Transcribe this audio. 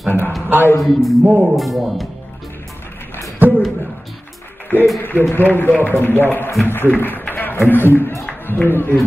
And a highly moral one. Do it now. Take your clothes off and walk the street and see who is.